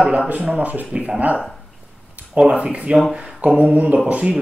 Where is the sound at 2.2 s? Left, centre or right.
Right.